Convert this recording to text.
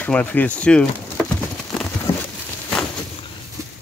For my PS2.